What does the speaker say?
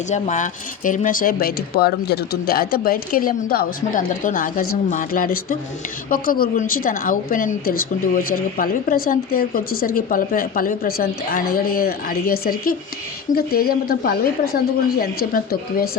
మా ఎలిమినేషన్ అయ్యి బయటికి పోవడం జరుగుతుంది. అయితే బయటికి వెళ్ళే ముందు హౌస్మేట్ అందరితో నాగార్జున మాట్లాడిస్తూ ఒక్కొక్కరి గురించి తన ఒపీనియన్ తెలుసుకుంటూ వచ్చారు. పల్లవి ప్రశాంత్ దగ్గరికి వచ్చేసరికి పల్లవి ప్రశాంత్ అడిగేసరికి ఇంకా తేజ మొత్తం పల్లవి ప్రశాంత్ గురించి ఎంత చెప్పినా తక్కువే.